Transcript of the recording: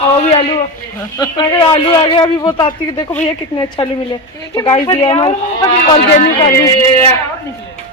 और भी आलू, मैं आलू आ गया, अभी वो आती है, देखो भैया कितने अच्छे आलू मिले। तो गाइस ये हमारे ऑर्गेनिक आलू।